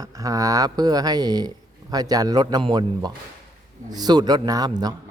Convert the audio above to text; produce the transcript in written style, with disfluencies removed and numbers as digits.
หาเพื่อให้พระอาจารย์รดน้ำมนต์บอก สูตรรดน้ำเนาะ